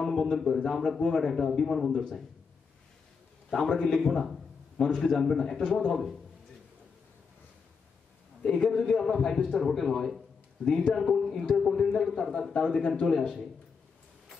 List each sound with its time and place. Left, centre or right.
0.0 s a man's voice: centre
3.4 s a man's voice: centre
4.0 s a sound: centre
4.8 s a man's voice: centre
8.4 s a man's voice: centre
10.6 s a man's voice: centre
10.9 s a man's voice: centre